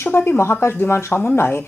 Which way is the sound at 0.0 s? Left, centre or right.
Left.